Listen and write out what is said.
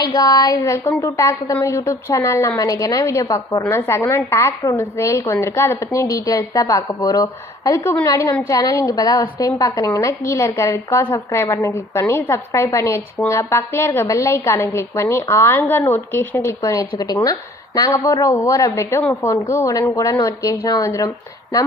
Hi guys, welcome to Tractor Tamil YouTube channel. நம்ம இன்றைக்கி என்ன வீடியோ பார்க்க போகிறோம்னா, second hand tractor ஒன்று சேலுக்கு வந்திருக்கு. அதை பற்றின டீட்டெயில்ஸ் தான் பார்க்க போகிறோம். அதுக்கு முன்னாடி நம்ம சேனல் நீங்கள் இப்போ தான் ஃபஸ்ட் டைம் பார்க்குறீங்கன்னா, கீழே இருக்கிற red colour subscribe பட்டனை கிளிக் பண்ணி சப்ஸ்கிரைப் பண்ணி வச்சுக்கோங்க. பக்கத்தில் இருக்க பெல் ஐக்கானை கிளிக் பண்ணி ஆல்ங்கிற நோட்டிஃபிகேஷனை கிளிக் பண்ணி வச்சுக்கிட்டிங்கன்னா, நாங்கள் போடுற ஒவ்வொரு அப்டேட்டும் உங்கள் ஃபோனுக்கு உடனுக்குடன் நோட்டிஃபிகேஷனாக வந்துடும். நம்ம.